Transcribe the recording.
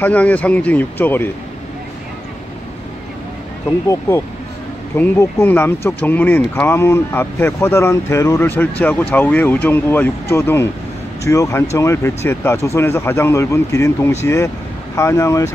한양의 상징 육조거리. 경복궁 남쪽 정문인 광화문 앞에 커다란 대로를 설치하고 좌우에 의정부와 육조 등 주요 관청을 배치했다. 조선에서 가장 넓은 길인 동시에 한양을